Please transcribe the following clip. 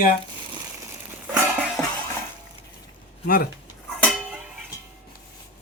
മാറ്.